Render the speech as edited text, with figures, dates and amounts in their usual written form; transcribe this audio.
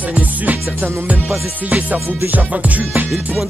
Certains n'ont même pas essayé, cerveau déjà vaincu. Ils pointent.